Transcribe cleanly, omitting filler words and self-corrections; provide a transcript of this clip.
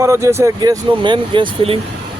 અમારો જે છે ગેસનું main gas feeling.